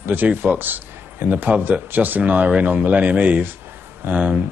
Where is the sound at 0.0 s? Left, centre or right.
Right.